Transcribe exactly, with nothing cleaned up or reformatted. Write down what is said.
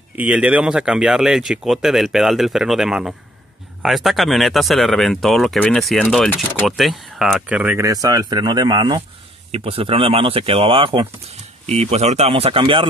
Y el día de hoy vamos a cambiarle el chicote del pedal del freno de mano. A esta camioneta se le reventó lo que viene siendo el chicote a que regresa el freno de mano. Y pues el freno de mano se quedó abajo. Y pues ahorita vamos a cambiarlo.